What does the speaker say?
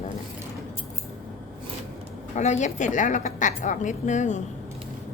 แล้วนะ พอเราเย็บเสร็จแล้วเราก็ตัดออกนิดนึง